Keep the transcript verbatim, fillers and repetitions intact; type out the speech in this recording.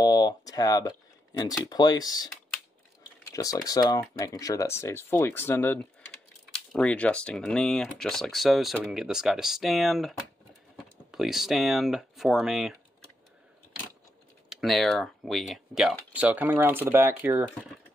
Ball tab into place, just like so, making sure that stays fully extended. Readjusting the knee, just like so, so we can get this guy to stand. Please stand for me. And there we go. So coming around to the back here,